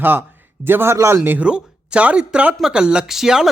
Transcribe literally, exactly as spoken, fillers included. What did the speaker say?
జవహర్లాల్ నెహ్రూ చారిత్రాత్మక లక్ష్యాల.